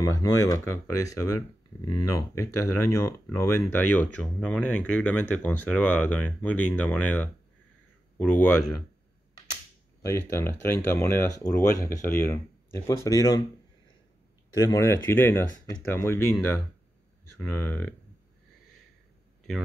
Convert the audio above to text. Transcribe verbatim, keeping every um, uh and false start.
Más nueva acá parece, a ver. No, esta es del año noventa y ocho. Una moneda increíblemente conservada también. Muy linda moneda uruguaya. Ahí están las treinta monedas uruguayas que salieron. Después salieron tres monedas chilenas. Esta muy linda. Es una, tiene